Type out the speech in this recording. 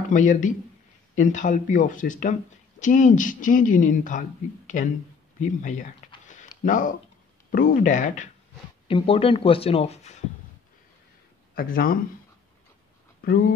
Measure the enthalpy of system. Change in enthalpy can be measured. Now prove that, important question of exam, prove.